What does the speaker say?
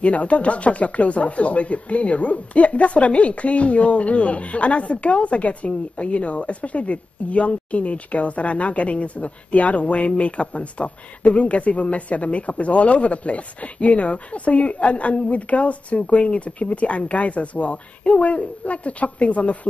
You know, don't just chuck your clothes on the floor. Just make it clean your room. Yeah, that's what I mean. Clean your room. And as the girls are getting, you know, especially the young teenage girls that are now getting into the art of wearing makeup and stuff, the room gets even messier. The makeup is all over the place, you know. So you and with girls too going into puberty and guys as well, you know, we like to chuck things on the floor.